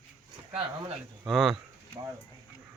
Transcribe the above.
કાં હમણાં લીધું? હા.